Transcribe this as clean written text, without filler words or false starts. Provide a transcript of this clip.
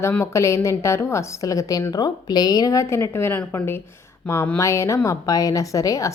ముక్కలు ఏం తింటారు, అస్సలు తినరు. ప్లెయిన్గా తినటమేననుకోండి, మా అమ్మాయి అయినా మా అబ్బాయి అయినా సరే.